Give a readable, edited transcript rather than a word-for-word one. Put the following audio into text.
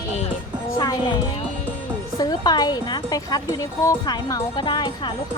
ใช่แล้ว ซื้อไปนะ ไปคัด Uniqlo ขายเหมาก็ได้ค่ะลูกค้า